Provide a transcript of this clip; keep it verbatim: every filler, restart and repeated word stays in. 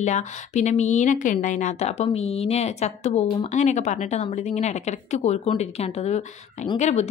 പിന്നെ മീനൊക്കെ ഉണ്ട് അതിനകത്ത്. അപ്പോൾ മീൻ ചത്തുപോകും അങ്ങനെയൊക്കെ പറഞ്ഞിട്ട് നമ്മളിതിങ്ങനെ ഇടയ്ക്കിടയ്ക്ക് കോരിക്കൊണ്ടിരിക്കുകയാണ് കേട്ടോ. അത് ഭയങ്കര ബുദ്ധി.